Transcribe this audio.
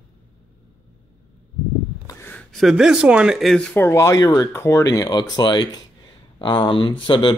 So this one is for while you're recording, it looks like. So to